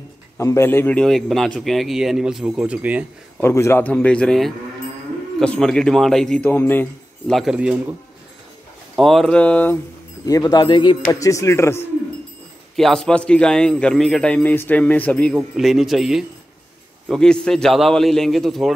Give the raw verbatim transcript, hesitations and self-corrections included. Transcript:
हम पहले वीडियो एक बना चुके हैं कि ये एनिमल्स बुक हो चुके हैं और गुजरात हम भेज रहे हैं। कस्टमर की डिमांड आई थी तो हमने ला कर दिया उनको। और ये बता दें कि पच्चीस लीटर के आसपास की गायें गर्मी के टाइम में इस टाइम में सभी को लेनी चाहिए, क्योंकि इससे ज़्यादा वाली लेंगे तो थोड़ा।